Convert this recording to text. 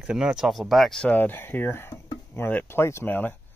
The nuts off the back side here where that plate's mounted.